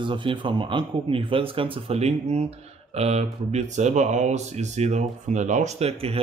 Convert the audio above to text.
Das auf jeden Fall mal angucken. Ich werde das Ganze verlinken. Probiert selber aus. Ihr seht auch von der Lautstärke her.